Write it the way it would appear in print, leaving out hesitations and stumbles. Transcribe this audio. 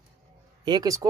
एक इसको।